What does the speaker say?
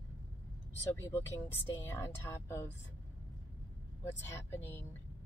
so people can stay on top of what's happening.